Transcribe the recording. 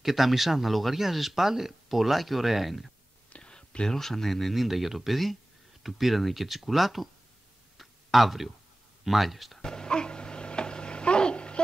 Και τα μισά να λογαριάζεις πάλι πολλά και ωραία είναι. Πληρώσανε 90 για το παιδί, του πήρανε και τσικουλάτο. Αύριο, μάλιστα.